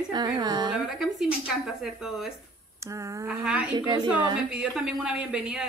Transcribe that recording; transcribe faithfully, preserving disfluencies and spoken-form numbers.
Pero la verdad que a mí sí me encanta hacer todo esto. Ah, Ajá, incluso calidad. Me pidió también una bienvenida.